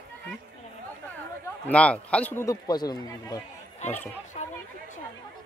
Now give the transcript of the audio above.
না, খালি শুধু তো পয়সা নষ্ট।